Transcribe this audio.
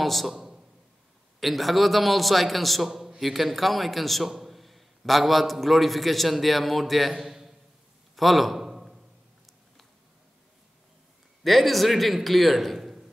Also. In Bhagavatam also I can show. You can come, I can show. Bhagavad glorification there, more there. Follow. There is written clearly.